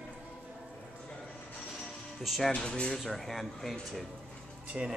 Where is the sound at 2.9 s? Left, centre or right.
Centre.